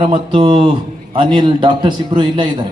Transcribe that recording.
ಮತ್ತು ಅನಿಲ್ ಡಾಕ್ಟರ್ಸ್ ಇಬ್ಬರು ಇಲ್ಲೇ ಇದ್ದಾರೆ.